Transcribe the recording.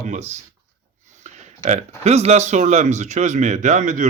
Evet, hızla sorularımızı çözmeye devam ediyoruz.